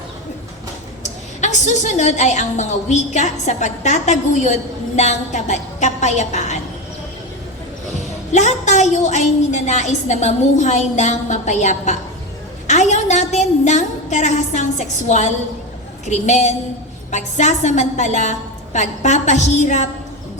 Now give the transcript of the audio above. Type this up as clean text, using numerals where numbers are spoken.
Ang susunod ay ang mga wika sa pagtataguyod ng kapayapaan. Lahat tayo ay ninanais na mamuhay ng mapayapa. Ayaw natin ng karahasang sexual, krimen, pagsasamantala, pagpapahirap,